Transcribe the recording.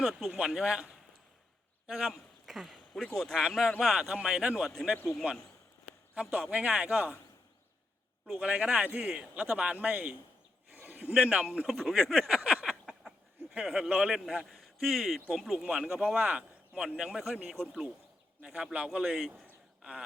หนวดปลูกหม่อนใช่ไหมฮะ นะครับ ค่ะ กุริโกะถามนะว่าทำไมน้าหนวดถึงได้ปลูกหม่อน คำตอบง่าย ๆ ก็ ปลูกอะไรก็ได้ที่รัฐบาลไม่ แนะนำแล้วปลูกกัน ล้อเล่นนะฮะที่ผมปลูกหม่อนก็เพราะว่าหม่อนยังไม่ค่อยมีคนปลูกนะครับ เราก็เลย